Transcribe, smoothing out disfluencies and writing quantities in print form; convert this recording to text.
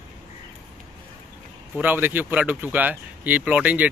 पूरा वो देखिए पूरा डूब चुका है। ये प्लॉटिंग।